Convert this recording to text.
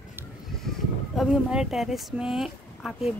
तो अभी हमारे टेरेस में आप ये